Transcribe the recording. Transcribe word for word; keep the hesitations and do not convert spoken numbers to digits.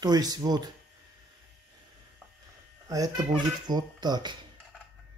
То есть вот. А это будет вот так.